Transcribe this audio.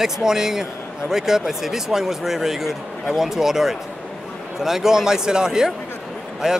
Next morning, I wake up, I say, this wine was very, very good. I want to order it. Then I go on my cellar here. I have